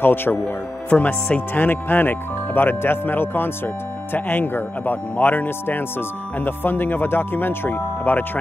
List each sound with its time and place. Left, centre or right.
0.0 s speech: left
0.8 s speech: left
1.5 s speech: left